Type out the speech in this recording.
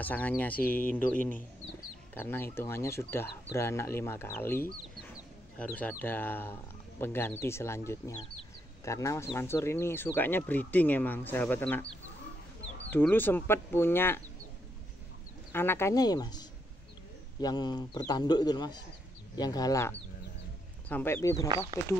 Pasangannya si induk ini, karena hitungannya sudah beranak 5 kali, harus ada pengganti selanjutnya. Karena Mas Mansur ini sukanya breeding emang, sahabat ternak. Dulu sempat punya anakannya ya Mas, yang bertanduk itu Mas, yang galak. Sampai P berapa? P2.